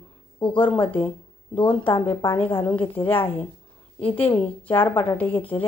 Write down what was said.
कुकरमध्ये 2 तांबे पाणी घालून घेतलेले आहे. इथे मी 4 बटाटे घेतलेले.